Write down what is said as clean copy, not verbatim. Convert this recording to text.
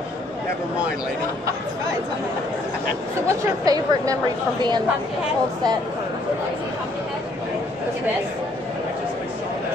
Never mind, lady. So what's your favorite memory from being on set for this?